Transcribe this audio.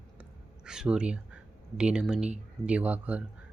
Surya Dinmani Diwakar.